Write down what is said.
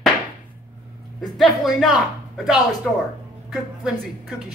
It's definitely not a dollar store flimsy cookie.